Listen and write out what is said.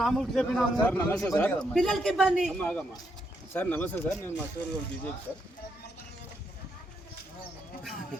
రాములకి చెప్పినాము. సార్ నమస్తే సార్. పిల్లలకి ఇబ్బంది. అమ్మ ఆగమ్మా. సార్ నమస్తే సార్, నేను మస్తూరు బీజేపీ సార్.